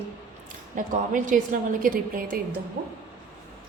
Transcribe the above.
నాకు కామెంట్ చేసిన వాళ్ళకి రిప్లై అయితే ఇద్దాము.